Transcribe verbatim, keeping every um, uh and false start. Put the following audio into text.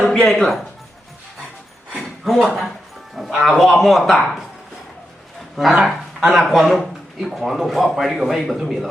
રૂપિયા એકલા. હું હતા? આવો આમો હતા. કાકા. આના કોનું? એ ખોનું હો પડ્યું, હવે એ બધું મેળવા.